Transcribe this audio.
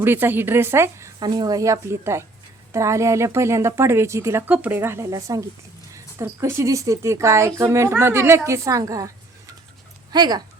ही dress आहे आणि बघा ही आपली ताय. तर आल्या आल्या पहिल्यांदा पडव्याची तिला कपडे घालायला सांगितले. तर कशी दिसते ती काय कमेंटमध्ये नक्की सांगा, है का?